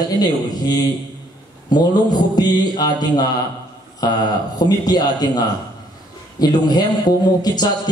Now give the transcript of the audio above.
Inei u hi Molnom khopi a dinga, khomipi a dinga, ilunghem komu kichat.